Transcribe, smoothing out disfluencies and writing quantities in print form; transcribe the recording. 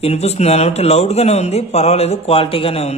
వినిపిస్తుంది అనమాట. లౌడ్ గానే ఉంది, పర్వాలేదు, క్వాలిటీగానే ఉంది.